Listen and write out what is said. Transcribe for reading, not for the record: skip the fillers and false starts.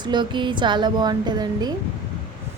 లోకి చాలా బాగుంటుందండి.